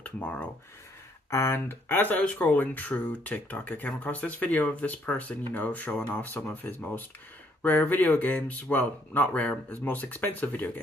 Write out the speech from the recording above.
Tomorrow. And as I was scrolling through TikTok, I came across this video of this person, you know, showing off some of his most rare video games. Well, not rare, his most expensive video games.